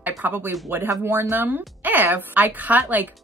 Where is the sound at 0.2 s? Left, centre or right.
Right.